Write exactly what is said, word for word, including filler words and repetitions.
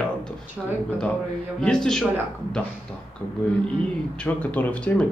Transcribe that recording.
Человек, как бы, да. который является Есть еще поляком. Да, да, как бы Мгм. И человек, который в теме.